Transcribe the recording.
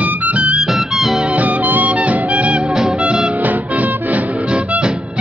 (no speech)